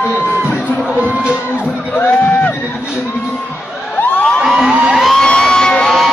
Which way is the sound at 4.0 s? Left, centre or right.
Left.